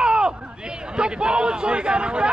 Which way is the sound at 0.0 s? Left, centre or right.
Right.